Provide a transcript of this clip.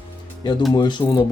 Я думаю, що воно